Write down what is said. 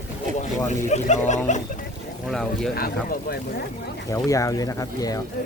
เพราะว่ามีพี่น้อง ของเราเยอะนะครับ แถวยาวเลยนะครับแยว